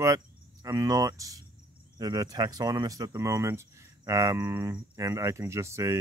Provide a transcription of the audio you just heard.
But I'm not the taxonomist at the moment, and I can just say